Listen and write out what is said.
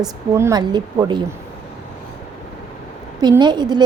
Spoon മല്ലിപ്പൊടിയും. പിന്നെ ഇതിൽ.